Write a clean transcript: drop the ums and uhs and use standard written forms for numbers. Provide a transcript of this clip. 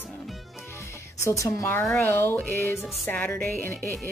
So tomorrow is Saturday and it